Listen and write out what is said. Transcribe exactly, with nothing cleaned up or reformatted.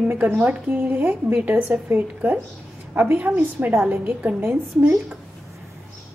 में कन्वर्ट की है बीटर से फेंट कर। अभी हम इसमें डालेंगे कंडेंस मिल्क।